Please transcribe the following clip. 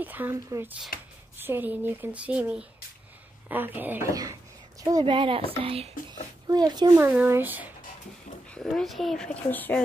Come where it's shady and you can see me. Okay, there we go. It's really bright outside. We have two lawnmowers. Let me see if I can show.